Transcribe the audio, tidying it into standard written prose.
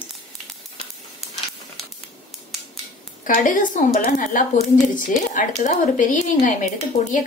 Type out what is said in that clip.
கடுகு சோம்பெல்லாம் நல்லா பொரிஞ்சிருச்சு. அடுத்ததா ஒரு பெரிய வெங்காயம் எடுத்து பொடியை